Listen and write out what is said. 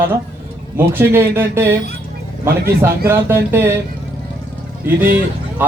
ముఖ్యంగా ఏంటంటే మనకి సంక్రాంతి అంటే ఇది.